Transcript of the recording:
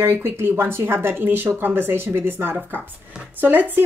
Very quickly once you have that initial conversation with this Knight of Cups. So let's see.